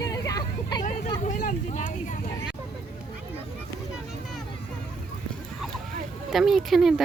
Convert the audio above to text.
তো আমি এখানে।